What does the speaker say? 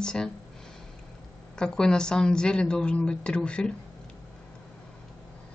Какой на самом деле должен быть трюфель.